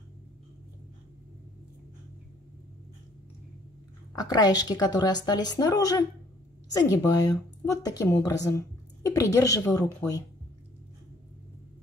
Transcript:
А краешки, которые остались снаружи, загибаю вот таким образом и придерживаю рукой.